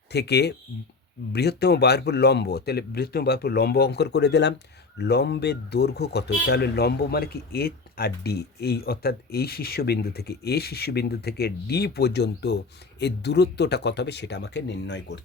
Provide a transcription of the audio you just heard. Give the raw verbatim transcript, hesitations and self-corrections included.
থেকে বৃহত্তম বাহুর উপর লম্ব, তাহলে বৃহত্তম বাহুর উপর লম্ব অঙ্কন করে দিলাম। লম্বের দৈর্ঘ্য কত? তাহলে লম্ব মানে কি এ আর ডি, এই অর্থাৎ এই শীর্ষবিন্দু থেকে এ শীর্ষবিন্দু থেকে ডি পর্যন্ত এর দূরত্বটা কত হবে সেটা আমাকে নির্ণয় করতে।